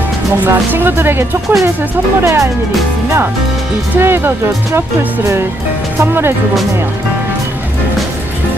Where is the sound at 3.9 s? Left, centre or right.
Right.